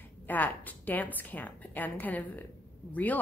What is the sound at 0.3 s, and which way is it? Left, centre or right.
A woman's voice, left.